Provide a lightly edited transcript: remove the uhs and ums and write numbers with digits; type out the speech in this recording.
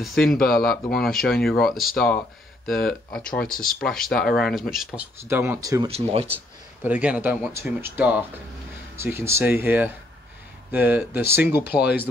The thin burlap, the one I shown you right at the start, I tried to splash that around as much as possible because I don't want too much light, but again I don't want too much dark. So you can see here the single ply is the